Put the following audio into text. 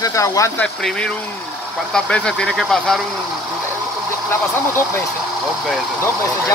Te aguanta exprimir un... ¿Cuántas veces tiene que pasar un...? La pasamos dos veces. Dos veces. Dos veces.